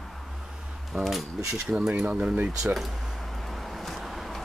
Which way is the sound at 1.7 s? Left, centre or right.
Right.